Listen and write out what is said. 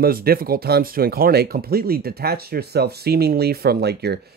Most difficult times to incarnate, completely detached yourself seemingly from like your